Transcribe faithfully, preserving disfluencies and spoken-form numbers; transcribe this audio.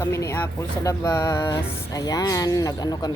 Kami ni Apple sa labas. Ayan, nag-ano kami.